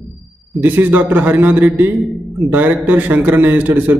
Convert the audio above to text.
This is Dr. Harinath Reddy, Director, Shankaran IAS Study Circle.